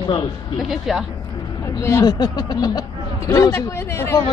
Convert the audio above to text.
Tak jak ja. Albo ja. Tylko, że taką jednej.